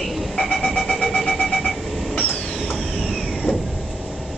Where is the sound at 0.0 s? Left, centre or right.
Centre.